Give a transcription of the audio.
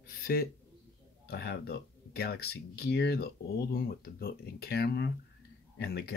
Fit. I have the Galaxy Gear, the old one with the built-in camera, and the